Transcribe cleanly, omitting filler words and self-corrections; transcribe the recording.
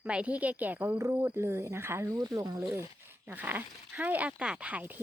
ใบที่แก่ๆก็รูดเลยนะคะ รูดลงเลยนะคะ ให้อากาศถ่ายเท